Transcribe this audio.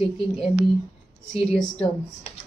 Taking any serious turns.